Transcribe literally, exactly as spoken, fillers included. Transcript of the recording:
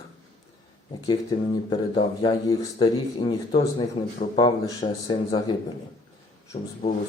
Яких ти мені передав. Я їх стеріг, і ніхто з них не пропав, лише син загибелі, щоб збулося.